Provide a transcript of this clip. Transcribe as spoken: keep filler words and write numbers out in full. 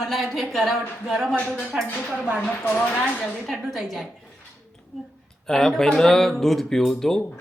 બનાવ્યું હતું એ ગરમ ગરમ હતું તો ઠંડુ કરું, બહારનો પવન આવે, જલ્દી ઠંડુ થઈ જાય. આ ભાઈને દૂધ પીવું હતું.